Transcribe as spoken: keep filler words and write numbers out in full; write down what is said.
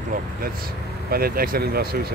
O'clock. That's why that accident was so.